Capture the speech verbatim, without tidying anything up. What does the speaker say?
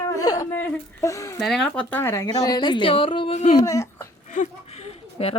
ഞാൻ ഞങ്ങളെ പൊത്താൻ വരാം, ഭയങ്കര ഉറപ്പില്ലേ? Store room. വേറെ.